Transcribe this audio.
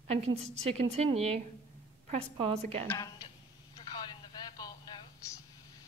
And to continue, press pause again. And recording the verbal notes.